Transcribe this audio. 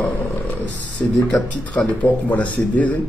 CD 4 titres à l'époque, mbola CD zegny.